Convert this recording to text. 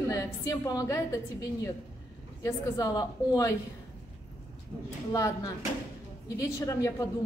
Всем помогает, а тебе нет. Я сказала: ой, ладно. И вечером я подумала.